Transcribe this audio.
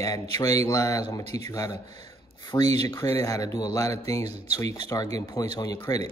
Adding trade lines. I'm gonna teach you how to freeze your credit, how to do a lot of things so you can start getting points on your credit.